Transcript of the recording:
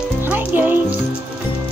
Hi guys!